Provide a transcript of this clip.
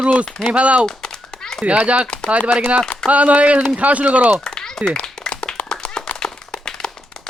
রুস, হ্যাঁ ফালাও, দেখা যাক ফালাইতে পারে কিনা। ফালানো হয়ে গেছে, তুমি খাওয়া শুরু করো।